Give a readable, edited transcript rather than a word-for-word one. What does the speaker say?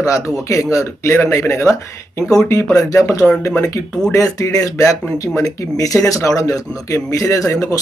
రాదు. ఓకే, ఇంకా క్లియర్ అన్నీ అయిపోయినాయి కదా. ఇంకొకటి ఫర్ ఎగ్జాంపుల్ చూడండి, మనకి 2 days 3 days back నుంచి మనకి మెసేజెస్ రావడం జరుగుతుంది. ఓకే, మెసేజెస్ ఎందుకు